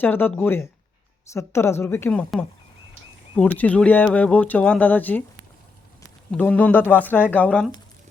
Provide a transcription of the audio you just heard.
चार दात गोरे आहे. 70,000 रुपये किंमत. पुढची जोडी आहे वैभव चव्हाण दादाची. दोन दोन दात वासरा आहे, गावरान.